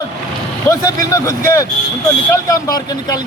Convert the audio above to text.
कौन से bill में घुस गए, उनको निकाल के हम बाहर के निकालेंगे।